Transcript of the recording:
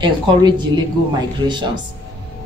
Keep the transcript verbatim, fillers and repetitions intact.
Encourage illegal migrations.